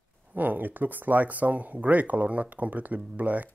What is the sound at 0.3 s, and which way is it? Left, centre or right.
Speech, right.